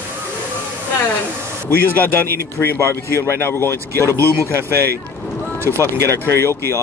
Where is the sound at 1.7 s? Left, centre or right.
Left.